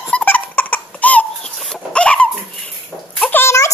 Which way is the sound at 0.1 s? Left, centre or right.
Centre.